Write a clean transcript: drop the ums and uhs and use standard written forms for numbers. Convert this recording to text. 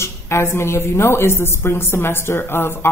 As many of you know, is the spring semester of